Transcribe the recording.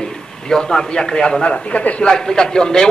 Dios no habría creado nada. Fíjate si la explicación de